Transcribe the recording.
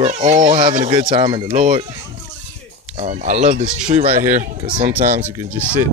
We're all having a good time in the Lord. I love this tree right here because sometimes you can just sit.